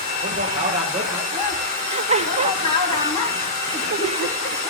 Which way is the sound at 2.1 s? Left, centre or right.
Centre.